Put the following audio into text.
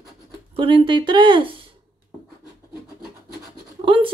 43. 11.